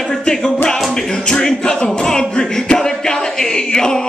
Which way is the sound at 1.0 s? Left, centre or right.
Centre.